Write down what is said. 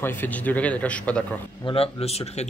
Quand il fait 10 degrés, les gars, je suis pas d'accord. Voilà le secret.